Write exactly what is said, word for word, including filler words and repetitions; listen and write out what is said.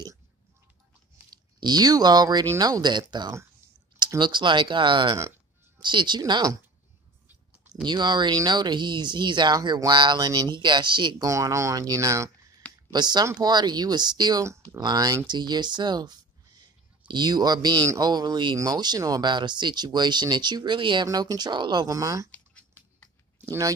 You already know that, though. Looks like, uh, shit, you know. You already know that he's, he's out here wilding and he got shit going on, you know. But some part of you is still lying to yourself. You are being overly emotional about a situation that you really have no control over, ma. You know,